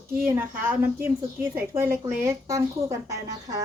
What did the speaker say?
กี้นะคะ เอาน้ำจิ้มสุกี้ใส่ถ้วยเล็กๆ ตั้งคู่กันไปนะคะ